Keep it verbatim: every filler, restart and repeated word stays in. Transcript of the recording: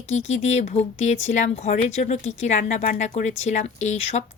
কি কি দিয়ে ভোগ দিয়েছিলাম, ঘরের জন্য কি কি রান্না বান্না করেছিলাম, এই সব।